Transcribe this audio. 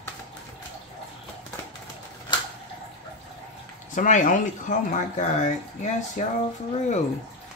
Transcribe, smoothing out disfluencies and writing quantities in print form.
Somebody only, oh my God. Yes, y'all, for real.